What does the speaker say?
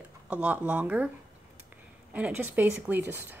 A lot longer, and it just basically just